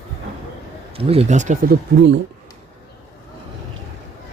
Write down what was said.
বুঝলে গাছটা কত পুরনো।